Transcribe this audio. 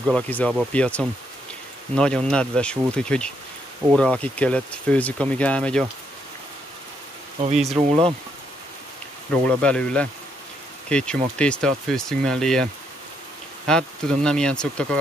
Galakizálba a piacon. Nagyon nedves volt, úgyhogy órákig kellett főzzük, amíg elmegy a víz róla belőle. Két csomag tésztát főztünk melléje. Hát tudom, nem ilyen szoktak.